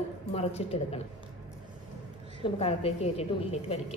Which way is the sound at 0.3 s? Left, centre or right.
Centre.